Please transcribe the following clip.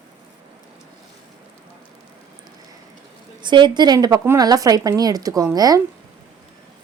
சேர்த்து ரெண்டு பக்கமும் நல்லா ஃப்ரை பண்ணி எடுத்துக்கோங்க.